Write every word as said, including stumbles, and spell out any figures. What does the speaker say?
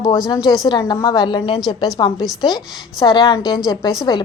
భోజనం చేసి రండమ్మ వెళ్ళండి అని చెప్పేసి పంపిస్తే సరే ఆంటీ అని చెప్పేసి వెళ్ళి.